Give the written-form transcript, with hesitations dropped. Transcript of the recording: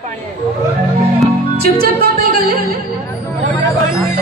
ଚୁପଚାପ କଣ ପାଇଁ ଗଲେ?